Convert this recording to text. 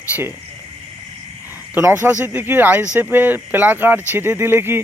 তো নওশাদ সিদ্দিকীর আইএসএফের প্লাকার্ড ছেটে দিলে কি?